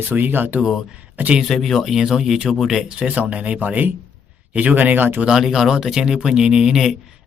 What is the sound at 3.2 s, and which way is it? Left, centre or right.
Speech, right.